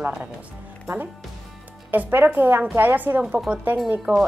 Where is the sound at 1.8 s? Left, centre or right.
Right.